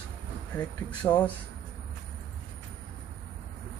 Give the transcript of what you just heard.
Electric saws.